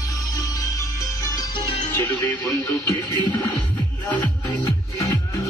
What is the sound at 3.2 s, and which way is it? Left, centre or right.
Music, left.